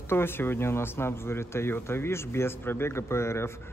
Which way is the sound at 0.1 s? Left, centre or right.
Centre.